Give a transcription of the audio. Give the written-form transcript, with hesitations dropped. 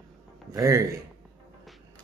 Very.